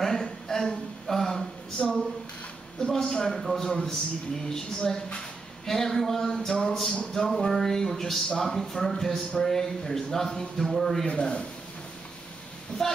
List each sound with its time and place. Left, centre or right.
0.0 s a sound: centre
2.8 s a man's voice: centre
11.1 s speech: left
12.8 s a man's voice: centre